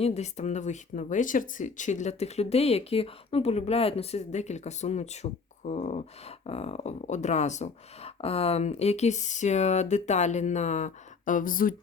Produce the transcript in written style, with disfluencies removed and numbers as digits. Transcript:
Десь там на вихід на вечір, чи для тих людей, які, ну, полюбляють носити декілька сумочок одразу. Якісь деталі на взутті.